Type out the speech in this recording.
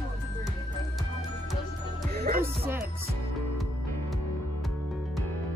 A 6.